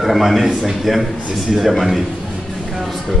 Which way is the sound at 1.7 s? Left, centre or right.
Centre.